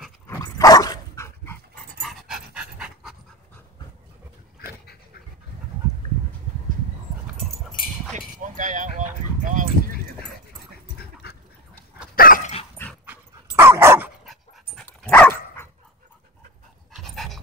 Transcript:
Kicked one guy out while I was here the other day.